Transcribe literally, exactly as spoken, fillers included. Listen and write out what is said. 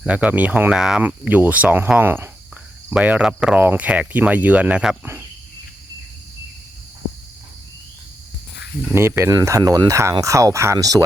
แล้วก็มีห้องน้ำอยู่สองห้อง ไว้รับรองแขกที่มาเยือนนะครับ นี่เป็นถนนทางเข้าพานสวน